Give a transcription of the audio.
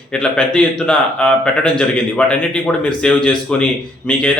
ఇట్లా పెద్ద ఎత్తున పెట్టడం జరిగింది. వాటన్నిటిని కూడా మీరు సేవ్ చేసుకొని మీకు ఏదైనా